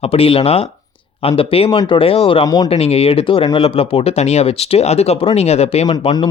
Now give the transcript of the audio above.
அப்படி இல்லைனா அந்த பேமெண்ட்டோடைய ஒரு அமௌண்ட்டை நீங்கள் எடுத்து ஒரு என்வலப்பில் போட்டு தனியாக வச்சுட்டு அதுக்கப்புறம் நீங்கள் அதை பேமெண்ட் பண்ணும்.